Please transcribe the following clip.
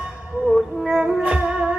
พูดนั้น